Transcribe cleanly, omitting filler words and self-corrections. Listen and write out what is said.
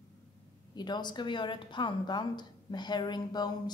Idag ska vi göra ett pannband med herringbone